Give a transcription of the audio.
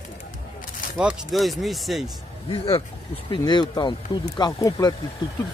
Fox 2006. Os pneus, tal, tudo, o carro completo de tudo, tudo.